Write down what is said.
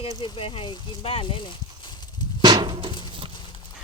ก็สิไปให้กินบ้านได้เนี่ย